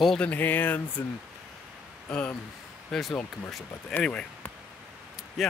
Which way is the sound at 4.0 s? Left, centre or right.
Centre.